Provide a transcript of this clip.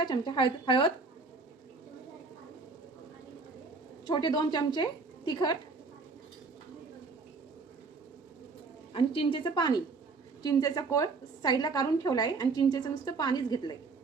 चमचा हळद, छोटे 2 चमचे तिखट आणि चिंचेचं पाणी. चिंचेचा कोळ साईडला काढून ठेवला आहे आणि चिंचेचं नुसतं पाणीच घेतलंय.